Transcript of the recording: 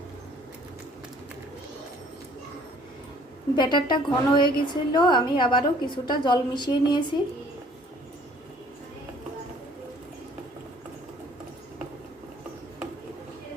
ব্যাটারটা ঘন হয়ে গেছিল, আমি আবারও কিছুটা জল মিশিয়ে নিয়েছি।